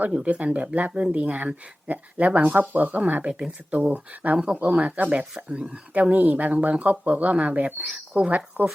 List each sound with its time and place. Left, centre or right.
0.0 s speech: right